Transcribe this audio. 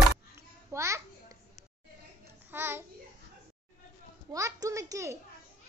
What? Hi. What, তুমি কে?